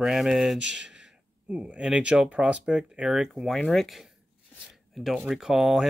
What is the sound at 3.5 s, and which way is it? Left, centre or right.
Speech, centre.